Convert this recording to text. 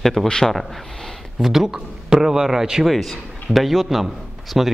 этого шара вдруг, проворачиваясь, дает нам, смотри,